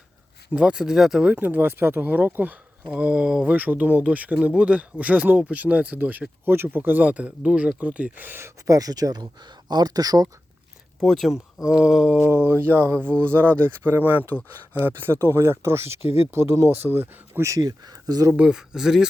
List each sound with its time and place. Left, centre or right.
0.5 s speech: centre
1.3 s speech: right
3.4 s speech: right
8.6 s speech: right
11.0 s speech: centre
11.3 s speech: centre
12.2 s speech: right
17.6 s speech: right
18.3 s speech: centre